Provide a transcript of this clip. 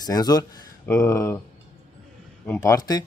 Senzor în parte.